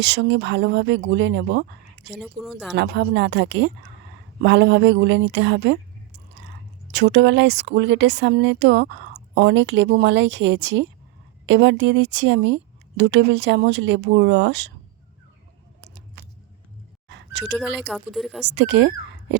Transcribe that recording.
এর সঙ্গে ভালোভাবে গুলে নেব, যেন কোনো দানা ভাব না থাকে। ভালোভাবে গুলে নিতে হবে। ছোটোবেলায় স্কুল গেটের সামনে তো অনেক লেবু মালাই খেয়েছি। এবার দিয়ে দিচ্ছি আমি 2 টেবিল চামচ লেবুর রস। ছোটোবেলায় কাকুদের কাছ থেকে।